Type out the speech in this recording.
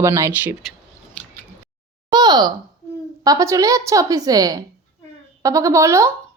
আবার night shift. ও পাপা চলে যাচ্ছে অফিসে, পাপাকে বলো।